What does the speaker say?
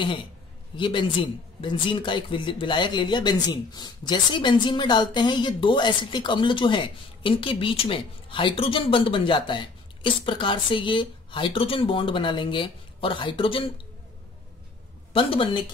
हैं ये benzene, benzene का एक विलायक ले लिया बेंजीन। जैसे ही बेंजीन में डालते हैं ये दो एसिटिक अम्ल जो है इनके बीच में हाइड्रोजन बंध बन जाता है। इस प्रकार से ये हाइड्रोजन बॉन्ड बना लेंगे और हाइड्रोजन बंध बनने के